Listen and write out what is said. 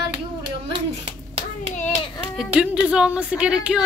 Gibi vuruyorum ben. Anne. Dümdüz olması gerekiyor.